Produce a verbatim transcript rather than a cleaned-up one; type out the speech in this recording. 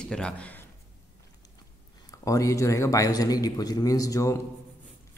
तरह। और ये जो रहेगा biogenic deposit, means जो।